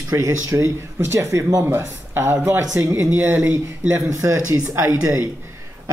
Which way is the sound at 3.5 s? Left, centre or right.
Right.